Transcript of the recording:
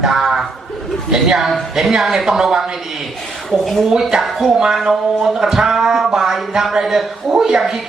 ดา เห็นยังเห็นยังเนี่ยต้องระวังให้ดี โอ้โหจับคู่มาโนนตั้งแต่เช้าบ่ายยังทำอะไรเลยอุ้ยยังขี้